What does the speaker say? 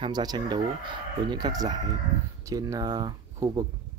Tham gia tranh đấu với những các giải trên khu vực.